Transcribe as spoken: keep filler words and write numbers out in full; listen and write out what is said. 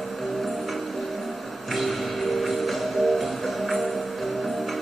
(no speech)